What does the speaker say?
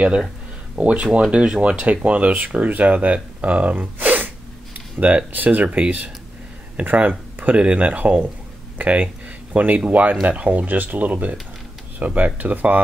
Together. But what you want to do is you want to take one of those screws out of that scissor piece and try and put it in that hole. Okay, you're going to need to widen that hole just a little bit. So back to the file.